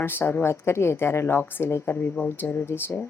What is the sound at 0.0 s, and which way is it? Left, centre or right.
A woman's voice, left.